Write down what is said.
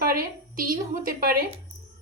পারে, 3 হতে পারে।